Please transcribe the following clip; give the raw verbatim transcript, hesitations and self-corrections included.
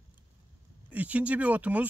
İkinci bir otumuz.